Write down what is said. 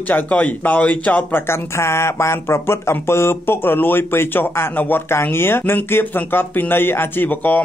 ចៅកុយ ដោយចោទប្រកាន់ថាបានប្រព្រឹត្តអំពើពុករលួយពេលចុះអនុវត្តការងារ និងគៀបសង្កត់ពិន័យអាជីវករ។